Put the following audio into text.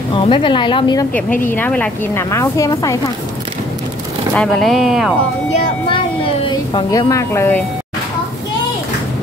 อ๋อไม่เป็นไรรอบนี้ต้องเก็บให้ดีนะ เวลากินนะมาโอเคมาใส่ค่ะ ได้มาแล้ว ของเยอะมากเลย ของเยอะมากเลย โอเค